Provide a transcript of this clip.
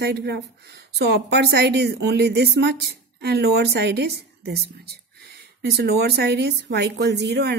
Side graph. So upper side is only this much and lower side is this much. Means lower side is y equals 0 and